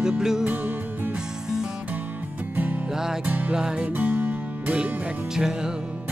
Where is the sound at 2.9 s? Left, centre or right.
Centre.